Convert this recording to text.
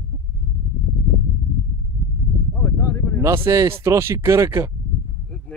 Нас се изтроши къръка.